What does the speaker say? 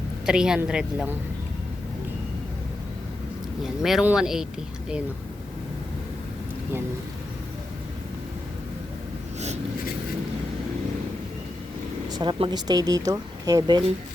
300 lang. Yan. Merong 180. Ayun o. Yan. Sarap mag-stay dito. Heaven.